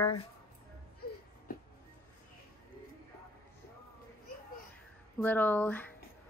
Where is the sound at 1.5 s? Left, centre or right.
Left.